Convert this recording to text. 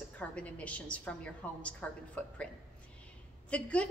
Of carbon emissions from your home's carbon footprint. The good